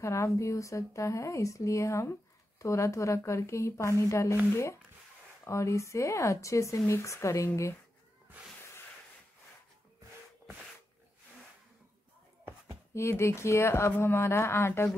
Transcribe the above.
ख़राब भी हो सकता है, इसलिए हम थोड़ा थोड़ा करके ही पानी डालेंगे और इसे अच्छे से मिक्स करेंगे। ये देखिए अब हमारा आटा।